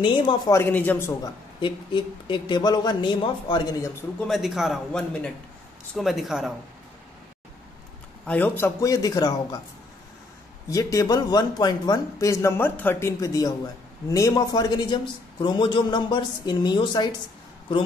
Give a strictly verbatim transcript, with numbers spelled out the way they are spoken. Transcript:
Name of organisms होगा, एक एक एक टेबल होगा name of organisms. रुको मैं दिखा रहा हूँ, वन मिनट, इसको मैं दिखा रहा हूँ। I hope सबको ये दिख रहा होगा। ये table one point one page number thirteen पे दिया हुआ है। Name of organisms, chromosome numbers in meiocytes।